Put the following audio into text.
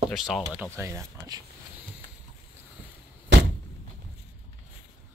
They're solid, I'll tell you that much.